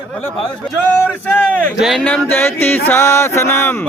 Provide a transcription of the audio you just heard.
જોર સે. જૈનમ જયતિ શાસનમ.